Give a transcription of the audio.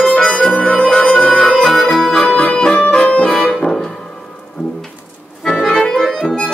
(no speech)